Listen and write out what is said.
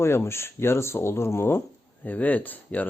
Boyamış. Yarısı olur mu? Evet, yarısı.